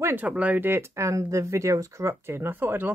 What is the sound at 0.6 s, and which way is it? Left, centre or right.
Speech, right.